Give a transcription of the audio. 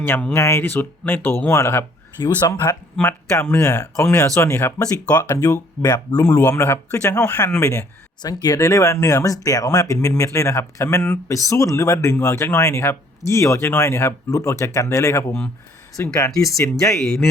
หย่ำง่ายที่สุดในโตงัวแล้วครับ ผิวสัมผัสมัดกล้ามเนื้อของเนื้อส่วนนี้ครับ มันสิเกาะกันอยู่แบบหลวมๆ นะครับ คือจั่งเฮาหั่นไปเนี่ย สังเกตได้เลยว่าเนื้อมันสิแตกออกมาเป็นเม็ดๆ เลยนะครับ คันแม่นไปซูนหรือว่าดึงออกจักหน่อยนี่ครับ ยี้ออกจักหน่อยนี่ครับ หลุดออกจากกันได้เลยครับผม ซึ่งการที่เส้นใยเนื้อ